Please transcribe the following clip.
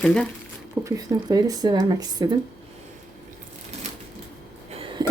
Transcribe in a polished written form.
Bu püf noktayı da size vermek istedim.